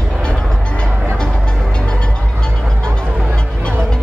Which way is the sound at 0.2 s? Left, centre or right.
Centre.